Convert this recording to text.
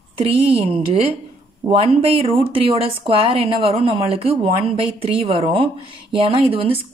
3 into 1 by root 3யோட square என்ன வரும் நம்மளுக்கு? 1 by 3 வரும். ஏன்னா இது வந்து